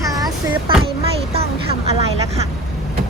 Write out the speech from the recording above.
ซื้อไปไม่ต้องทำอะไรแล้วค่ะ